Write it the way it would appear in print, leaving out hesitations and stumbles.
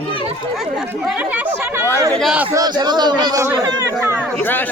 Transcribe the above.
কয় বিঘা আছে সেটা তো আমরা জানি।